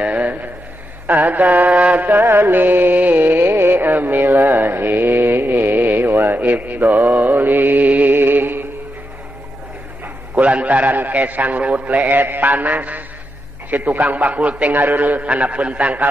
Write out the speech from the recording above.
Adadani amilahi wa ibdoli. Kulantaran kesang luut leet panas si tukang bakul teh ngareureuh handapeun tangkal.